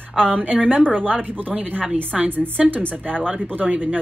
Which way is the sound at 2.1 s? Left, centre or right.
Centre.